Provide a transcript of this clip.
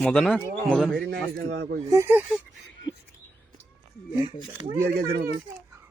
মজা না? মজা না? Very nice. বিয়ার গ্যাসের মতন।